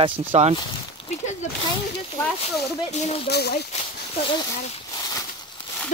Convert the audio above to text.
Sign. Because the pain just lasts for a little bit and then it'll go away. So it doesn't matter.